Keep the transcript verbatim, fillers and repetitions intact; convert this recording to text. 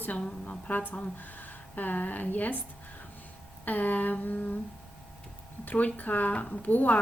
No, pracą jest. Trójka buław.